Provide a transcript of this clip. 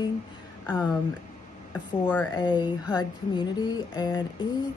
For a HUD community, and it